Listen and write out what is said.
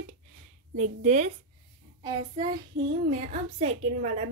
Like this. ऐसा ही मैं अब सेकंड वाला।